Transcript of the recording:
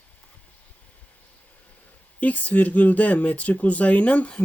X virgül D metrik uzayının